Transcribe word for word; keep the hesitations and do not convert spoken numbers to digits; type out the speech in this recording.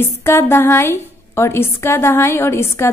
इसका दहाई और इसका दहाई और इसका।